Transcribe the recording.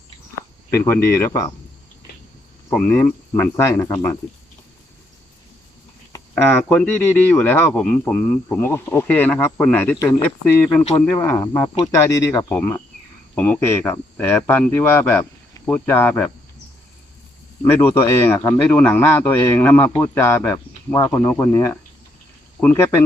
เป็นคนดีหรือเปล่า ผมนี่หมั่นไส้นะครับบางที คนที่ดีๆอยู่แล้ว ผมก็โอเคนะครับ คนไหนที่เป็น FC เป็นคนที่ว่ามาพูดจาดีๆกับผมอ่ะ ผมโอเคครับ แต่พันที่ว่าแบบพูดจาแบบ ไม่ดูตัวเองอะครับ ไม่ดูหนังหน้าตัวเองแล้วมาพูดจาแบบว่าคนโน้นคนนี้ คุณแค่เป็น